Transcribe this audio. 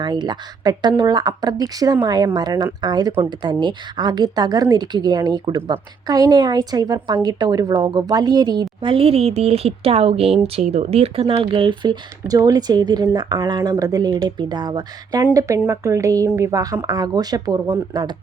ആയില്ല. പെട്ടെന്നുള്ള അപ്രതീക്ഷിതമായ മരണം ആയതുകൊണ്ട് തന്നെ ആകെ തകർന്നിരിക്കുകയാണ് ഈ കുടുംബം. കഴിഞ്ഞയാഴ്ച ഇവർ പങ്കിട്ട ഒരു വ്ളോഗ് വലിയ രീതിയിൽ ഹിറ്റാവുകയും ചെയ്തു. ദീർഘനാൾ ഗൾഫിൽ ജോലി ചെയ്തിരുന്ന ആളാണ് മൃദുലയുടെ പിതാവ്. രണ്ട് പെൺമക്കളുടെയും വിവാഹം ആഘോഷപൂർവ്വം നടത്തി.